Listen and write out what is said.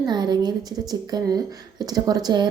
നാരങ്ങയിൽ ഇച്ചിരി ചിക്കന് ഇച്ചിരി കുറച്ച്.